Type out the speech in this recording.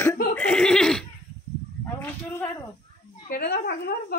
কেটে দাও ঠাকুমার।